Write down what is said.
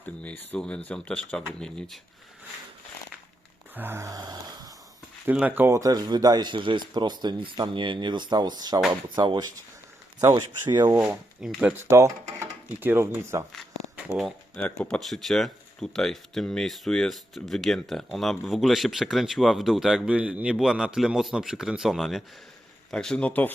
W tym miejscu, więc ją też trzeba wymienić. Tylne koło też wydaje się, że jest proste, nic tam nie dostało strzała, bo całość przyjęło impet to i kierownica. Bo jak popatrzycie, tutaj w tym miejscu jest wygięte. Ona w ogóle się przekręciła w dół, tak jakby nie była na tyle mocno przykręcona, nie? Także no to.